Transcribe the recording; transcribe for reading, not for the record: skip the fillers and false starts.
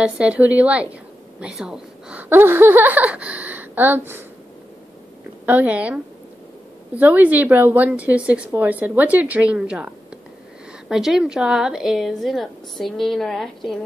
Said, who do you like? Myself. Okay. Zoe Zebra 1264 said, what's your dream job? My dream job is, you know, singing or acting.